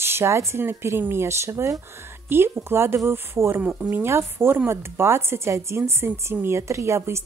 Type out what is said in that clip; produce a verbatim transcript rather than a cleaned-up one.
Тщательно перемешиваю и укладываю в форму. У меня форма двадцать один сантиметр. Я